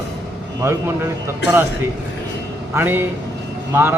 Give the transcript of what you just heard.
भाविक मंडळी तत्पर असते आणि महाराज.